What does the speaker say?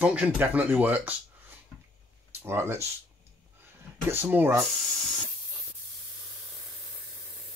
Function definitely works. All right, let's get some more out.